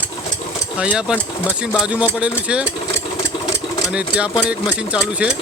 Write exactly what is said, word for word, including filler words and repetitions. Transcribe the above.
અહીંયા પણ મશીન બાજુમાં પડેલું છે અને ત્યાં પણ એક મશીન ચાલુ છે.